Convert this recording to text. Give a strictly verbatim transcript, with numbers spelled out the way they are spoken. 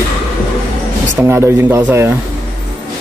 Setengah dari jengkal saya.